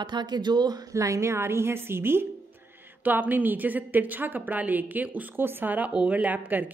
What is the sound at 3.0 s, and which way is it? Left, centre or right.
A woman's voice, right.